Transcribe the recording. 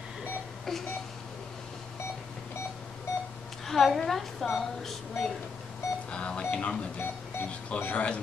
How did I fall asleep? Like you normally do. You just close your eyes and